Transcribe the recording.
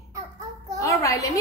All right, let me.